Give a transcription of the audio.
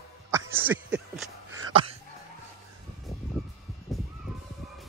I see it.